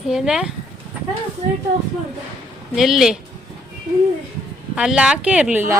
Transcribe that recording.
ಏನೇ? Light off ಮಾಡಿದೆ. ಎಲ್ಲಿ? ಅಲ್ಲಿ ಹಾಕೇ ಇರಲಿಲ್ಲ.